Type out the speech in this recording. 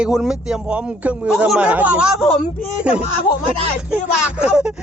คุณไม่เตรียมพร้อมเครื่องมือทำ คุณไม่ มาหากิน บอกว่าผมพี่จะมาผมมาได้คลิปอะครับ